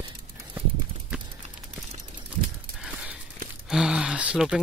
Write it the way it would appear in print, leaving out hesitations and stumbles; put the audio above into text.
Sloping.